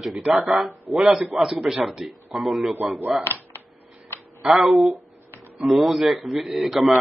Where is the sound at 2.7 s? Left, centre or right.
Right.